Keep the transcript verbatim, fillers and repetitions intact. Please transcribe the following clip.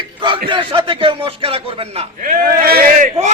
শিক্ষকদের সাথে কেউ মস্করা করবেন না।